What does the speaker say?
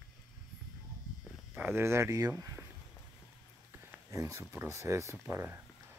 El padre Darío, en su proceso para